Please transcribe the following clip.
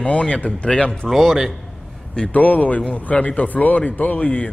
Te entregan flores y todo, y un ramito de flores y todo, y